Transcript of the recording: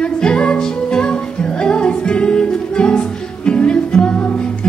Don't you know you'll always be the most beautiful?